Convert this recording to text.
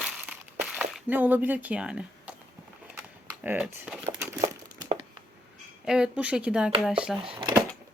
Ne olabilir ki yani? Evet. Evet, bu şekilde arkadaşlar.